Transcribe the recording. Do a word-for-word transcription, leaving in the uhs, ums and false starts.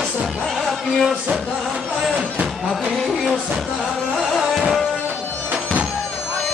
Απίωσε τα. Απίωσε τα.